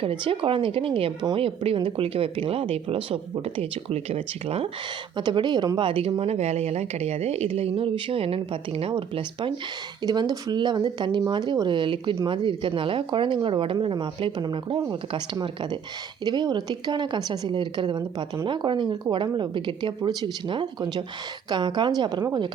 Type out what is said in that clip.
கழித்து குழந்தைக்கு நீங்கள் எப்போவும் எப்படி வந்து குளிக்க வைப்பீங்களோ அதே போல் சோப்பு போட்டு தேய்ச்சி குளிக்க வச்சுக்கலாம். மற்றபடி ரொம்ப அதிகமான வேலையெல்லாம் கிடையாது. இதில் இன்னொரு விஷயம் என்னென்னு பார்த்தீங்கன்னா, ஒரு ப்ளஸ் பாயிண்ட், இது வந்து ஃபுல்லாக வந்து தண்ணி மாதிரி ஒரு லிக்விட் மாதிரி இருக்கிறதுனால குழந்தைங்களோட உடம்புல நம்ம அப்ளை பண்ணோம்னா கூட அவங்களுக்கு கஷ்டமாக இருக்காது. இதுவே ஒரு திக்கான கன்சிஸ்டன்சியில் இருக்கிறது வந்து பார்த்தோம்னா குழந்தைங்களுக்கு உடம்புல அப்படி கெட்டியாக பிடிச்சிக்கிச்சுன்னா அது கொஞ்சம் காஞ்ச அப்புறமா கொஞ்சம்.